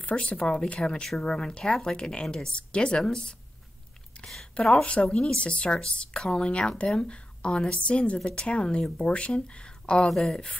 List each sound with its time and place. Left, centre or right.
0.0 s speech: left
4.2 s a sound: left
4.6 s speech: left